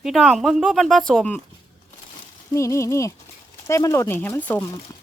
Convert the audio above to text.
พี่น้องเบิ่งดูมันบ่สม นี่นี่นี่ ใส่มันโลดนี่ให้มันสม